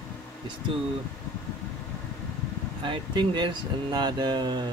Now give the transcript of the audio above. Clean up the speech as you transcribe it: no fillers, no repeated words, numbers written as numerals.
These two. I think there's another.